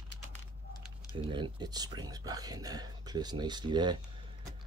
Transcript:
And then it springs back in there, placed nicely there.